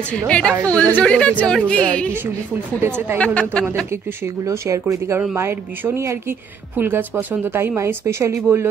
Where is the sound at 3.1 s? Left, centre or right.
Centre.